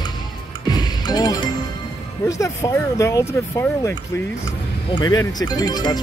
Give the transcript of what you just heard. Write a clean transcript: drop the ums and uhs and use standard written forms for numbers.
Oh, where's that fire, the ultimate Firelink, please? Oh, maybe I didn't say please. That's